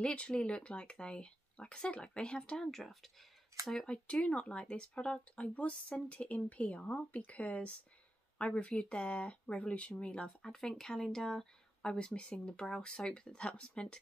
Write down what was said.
Literally look like they, like I said, like they have dandruff. So I do not like this product. I was sent it in PR because I reviewed their Revolution Relove Advent Calendar. I was missing the brow soap that was meant to